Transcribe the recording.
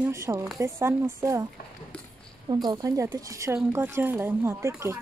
Nyob saum peb xab no xwb. Zoo nkaus khaub ncaws twb tsis tshua zoo nkauj cuag lawv hnav tej kev.